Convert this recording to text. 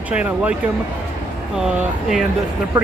Chain. I like them, and they're pretty.